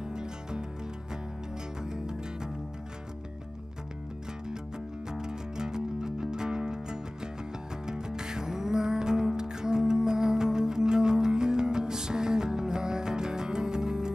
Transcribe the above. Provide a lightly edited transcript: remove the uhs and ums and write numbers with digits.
Come out, come out, no use in hiding.